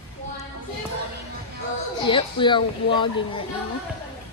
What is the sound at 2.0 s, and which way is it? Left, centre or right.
A woman's voice, centre.